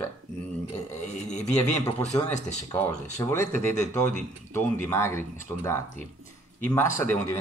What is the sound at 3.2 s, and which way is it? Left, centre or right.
Speech, centre.